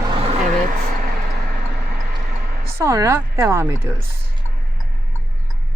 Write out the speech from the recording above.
Evet. Sonra devam ediyoruz.